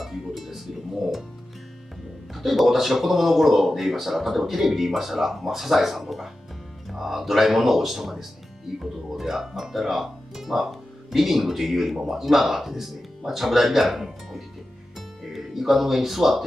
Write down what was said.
ということですけども、例えば私が子供の頃で言いましたら、例えばテレビで言いましたら、サザエさんとか、ドラえもんのお家とかですね、いうことであったら、リビングというよりも、居間があってですね、ちゃぶ台みたいなものを置いてて、床の上に座って。